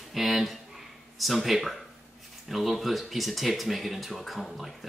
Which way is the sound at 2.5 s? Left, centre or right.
Centre.